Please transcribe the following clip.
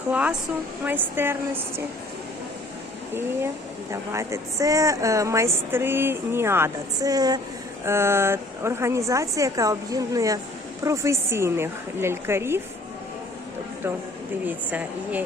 Класу майстерності. І давайте, це майстри Ніада. Це організація, яка об'єднує професійних лялькарів. Тобто, дивіться, є.